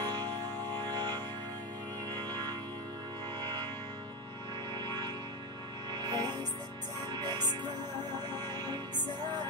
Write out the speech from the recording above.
As the tempest comes.